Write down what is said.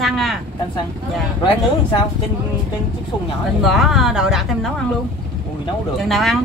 Xăng à. Canh xăng. Dạ. Rồi ăn uống làm sao? Trên chiếc xuồng nhỏ mình bỏ đồ đạc thêm nấu ăn luôn. Ui, nấu được. Chừng nào ăn.